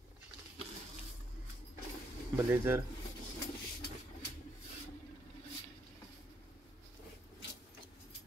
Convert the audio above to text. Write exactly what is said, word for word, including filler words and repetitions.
Blazer.